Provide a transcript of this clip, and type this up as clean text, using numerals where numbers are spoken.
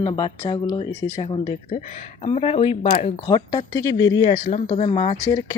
বাচ্চাগুলো এসেছে এখন দেখতে। আমরা ওই ঘরটার থেকে বেরিয়ে আসলাম, তবে মাছের।